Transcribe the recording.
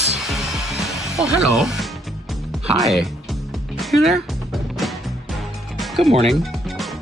Oh, hello. Hi. You there? Good morning.